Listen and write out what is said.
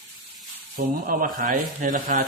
ผมเอามาขายในราคา